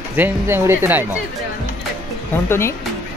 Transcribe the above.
全然売れてないもん。本当に？